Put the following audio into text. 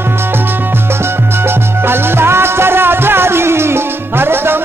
اللہ ترا داری ہر دم۔